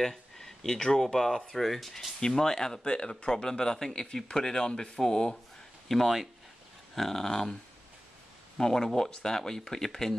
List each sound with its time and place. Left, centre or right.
0.7 s speech: left; by 2.1 s centre
2.1 s speech: left
2.9 s speech: left
3.3 s speech: left
4.6 s speech: left
5.0 s speech: centre
5.9 s speech: centre
8.6 s speech: left